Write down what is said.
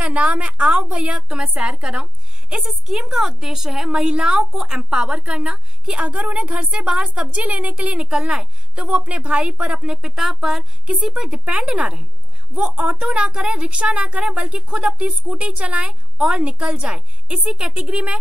नाम है आओ भैया तुम्हें सैर कराऊं। इस स्कीम का उद्देश्य है महिलाओं को एम्पावर करना कि अगर उन्हें घर से बाहर सब्जी लेने के लिए निकलना है तो वो अपने भाई पर, अपने पिता पर, किसी पर डिपेंड ना रहे, वो ऑटो ना करें, रिक्शा ना करें, बल्कि खुद अपनी स्कूटी चलाएं और निकल जाएं। इसी कैटेगरी में।